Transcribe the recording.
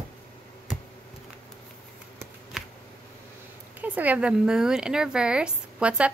Okay, so we have the Moon in reverse. What's up,